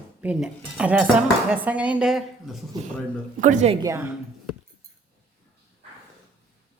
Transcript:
പിന്നെ രസം എങ്ങനെയുണ്ട്? രസം സൂപ്പറായിട്ടുണ്ട്. കുടിച്ച് നോക്കിയാ?